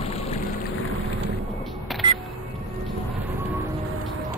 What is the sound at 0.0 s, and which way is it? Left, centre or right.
Boat, left.